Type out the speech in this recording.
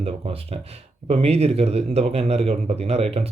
இந்த பக்கம் வச்சிட்டேன். இப்போ மீதி இருக்கிறது இந்த பக்கம் என்ன இருக்குது அப்படின்னு பார்த்தீங்கன்னா, ரைட் ஹேண்ட்.